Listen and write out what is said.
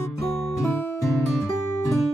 (no speech)